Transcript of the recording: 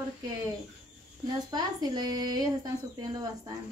Porque no es fácil, ellos están sufriendo bastante.